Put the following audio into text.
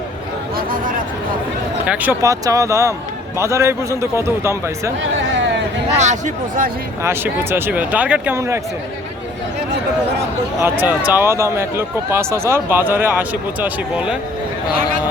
105 চাওয়া দাম। বাজারে এই পর্যন্ত কত দাম পাইছেন? 80-85। 80-85। টার্গেট কেমন রাখছে? আচ্ছা, চাওয়া দাম 1,05,000, বাজারে 80-85 বলে।